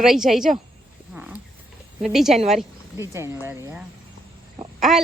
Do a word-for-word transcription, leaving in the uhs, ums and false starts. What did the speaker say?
રહી જાય જો. હા. ને ડિઝાઇન વાળી. ડિઝાઇન વાળી, હા. આ.